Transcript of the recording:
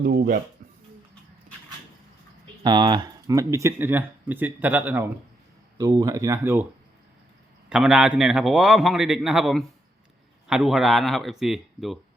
ดูแบบ ไม่มิชิดนะทีนะมิชิดทัดนะครับผม ดูทีนะดู ธรรมดาที่ไหนนะครับผมห้องเด็กๆนะครับผม ฮารุฮารานะครับ FC ดู